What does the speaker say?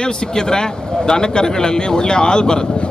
ಮೇವು ಸಿಕ್ಕಿದ್ರೆ ದನಕರುಗಳಲ್ಲಿ ಒಳ್ಳೆ ಹಾಲು ಬರುತ್ತೆ.